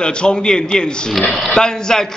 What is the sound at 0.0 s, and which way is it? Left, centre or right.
Speech, centre.